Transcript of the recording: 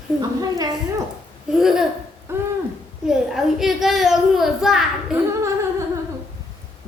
เอาให้แล้ว เดี๋ยวเอาอีกก็ลงหัวฟาด